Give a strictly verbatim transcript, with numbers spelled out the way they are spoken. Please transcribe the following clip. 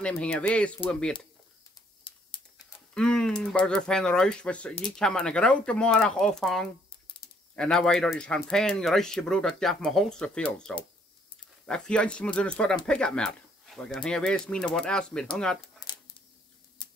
Neem hingen wees wo een beetje. Mmm, maar zo fijn ruis, was je kan met een grote morgen afhangen. En dan weet je dat is een fijn ruisje brood, dat gaf me hoogst veel zo. Ik vier eens mal so eine Sort am Pickup met. Weil dann hier weiß meine wat erst mit Hunger.